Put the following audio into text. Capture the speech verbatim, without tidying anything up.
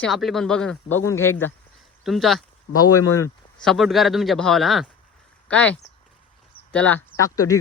आपले पण बघ बघून घ्या एकदा. तुमचा भाऊ आहे म्हणून सपोर्ट करा तुमच्या भावाला. हा काय, त्याला टाकतो. ठीक.